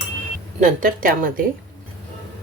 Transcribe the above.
नंतर त्यामध्ये.